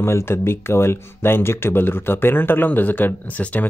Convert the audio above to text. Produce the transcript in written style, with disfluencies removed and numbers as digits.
تطبیق کول، دا injectable route ده. Parenteral هم د ځکه systemic.